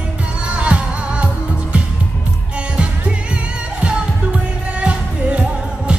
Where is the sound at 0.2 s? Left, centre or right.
Centre.